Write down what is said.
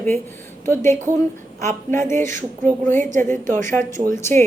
তো দেখুন, আপনাদের শুক্র গ্রহের যাদের দশা চলছে।